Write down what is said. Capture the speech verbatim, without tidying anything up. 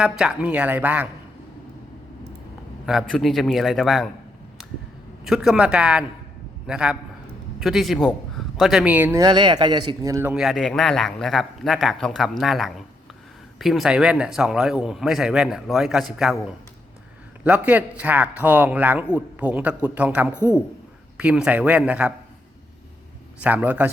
ครับจะมีอะไรบ้าง นะครับชุดนี้จะมีอะไรได้บ้าง ชุดกรรมการ นะครับ ชุดที่ สิบหก ก็จะมีเนื้อแร่กายสิทธิ์เงินลงยาแดงหน้าหลังนะครับ หน้ากากทองคำหน้าหลัง พิมพ์ใส่แว่นน่ะสองร้อยองค์ ไม่ใส่แว่นน่ะร้อยเก้าสิบเก้าองค์ ล็อกเก็ตฉากทองหลังอุดผงตะกรุดทองคำคู่ พิมพ์ใส่แว่นนะครับ สามร้อยเก้า